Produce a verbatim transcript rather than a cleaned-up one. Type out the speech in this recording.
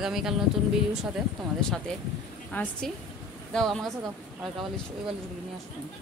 আগামীকাল নতুন ভিডিওর সাথে তোমাদের সাথে আসছি। দাও আমার কাছে দাও, আর বালিশ, ওই বালিশগুলো নিয়ে আসো।